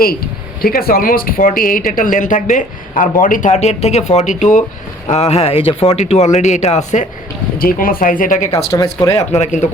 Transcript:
ঠিক আছে, অলমোস্ট 48 একটা লেন্থ থাকবে। আর বডি 38 থেকে 42, হ্যাঁ, এই যে 42 অলরেডি এটা আছে। যে কোনো সাইজে এটাকে কাস্টমাইজ করে আপনারা কিন্তু।